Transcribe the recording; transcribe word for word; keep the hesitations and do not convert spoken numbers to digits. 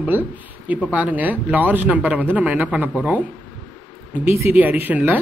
இப்போ பாருங்கள், லார்ஜ் நம்பரை வந்து நம்ம என்ன பண்ண போகிறோம், பிசிடி அடிஷனில்.